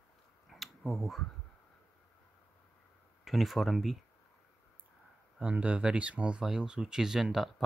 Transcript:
Oh, 24 MB on the very small files, which isn't that